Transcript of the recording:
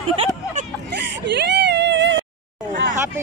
Yeah! Happy.